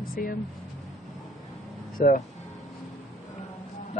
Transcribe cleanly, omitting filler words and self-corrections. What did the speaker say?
See him. So.